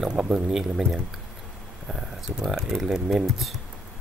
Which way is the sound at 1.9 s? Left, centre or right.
Centre.